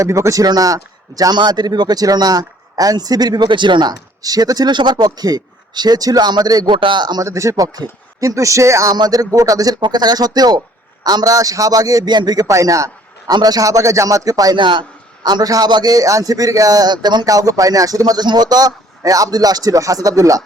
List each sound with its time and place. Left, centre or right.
0.0 s speech: right
0.4 s a man's voice: right
1.4 s speech: right
4.2 s speech: right
6.7 s speech: right
7.3 s a man's voice: right
9.8 s a man's voice: right
12.5 s a man's voice: right
14.5 s a man's voice: right
15.2 s a man's voice: right
17.2 s a man's voice: right